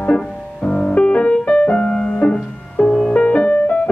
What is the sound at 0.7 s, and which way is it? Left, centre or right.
Music, left.